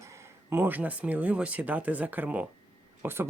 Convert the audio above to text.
Можна сміливо сідати за кермо. Особливо.